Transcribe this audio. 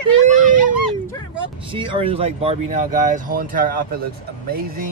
She already looks like Barbie now, guys. Whole entire outfit looks amazing.